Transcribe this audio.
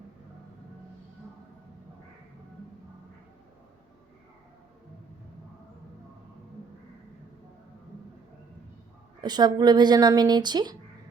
সবগুলো ভেজে নামিয়ে নিয়েছি।